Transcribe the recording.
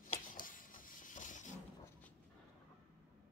(no speech)